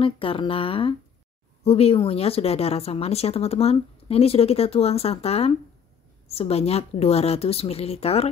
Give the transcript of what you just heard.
Karena ubi ungunya sudah ada rasa manis ya teman-teman. Nah, ini sudah kita tuang santan sebanyak 200 ml.